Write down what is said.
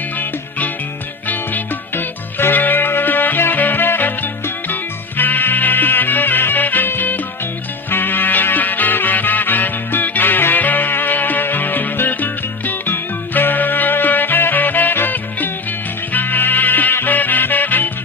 (no speech)